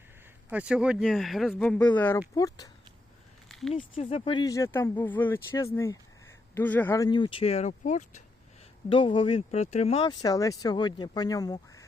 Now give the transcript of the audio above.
А сьогодні розбомбили аеропорт в місті Запоріжжя. Там був величезний, дуже гарнючий аеропорт. Довго він протримався, але сьогодні по ньому.